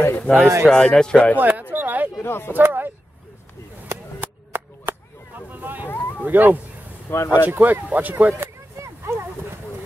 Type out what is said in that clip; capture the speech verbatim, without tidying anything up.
Nice try, nice try. Good play. That's all right. That's all right. Here we go. Watch Come on, Red. it quick. Watch it quick.